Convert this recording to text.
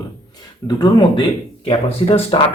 দুটোর মধ্যে capacitor start.